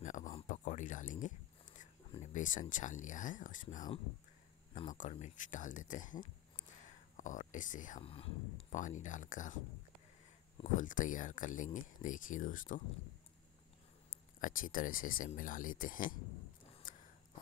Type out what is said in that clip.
अब हम पकौड़ी डालेंगे। हमने बेसन छान लिया है, उसमें हम नमक और मिर्च डाल देते हैं और इसे हम पानी डालकर घोल तैयार कर लेंगे। देखिए दोस्तों, अच्छी तरह से इसे मिला लेते हैं।